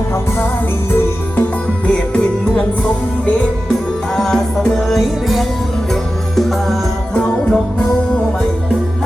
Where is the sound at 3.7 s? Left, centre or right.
Centre.